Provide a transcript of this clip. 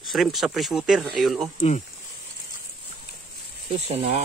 Shrimp sa freshwater, ayun oh. Sus na.